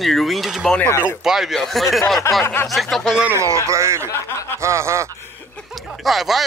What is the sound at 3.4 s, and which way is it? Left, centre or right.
Speech, right.